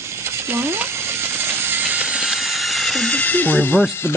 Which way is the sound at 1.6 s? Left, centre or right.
Right.